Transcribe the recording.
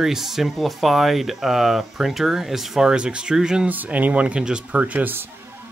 Very simplified printer as far as extrusions. Anyone can just purchase